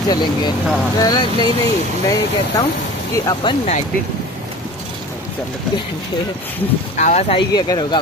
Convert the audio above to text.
चलेंगे। हाँ। नहीं नहीं, मैं ये कहता हूँ कि अपन मैकडी चलो आवाज़ आएगी अगर होगा।